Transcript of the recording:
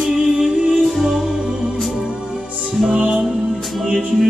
我像一只。